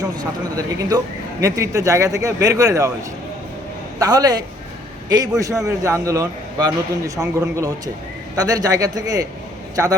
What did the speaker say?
সমস্ত ছাত্র নেতাদেরকে কিন্তু নেতৃত্বের জায়গা থেকে বের করে দেওয়া হয়েছে। তাহলে এই বৈষম্য বিরোধী আন্দোলন বা নতুন যে সংগঠনগুলো হচ্ছে, তাদের জায়গা থেকে চাঁদা।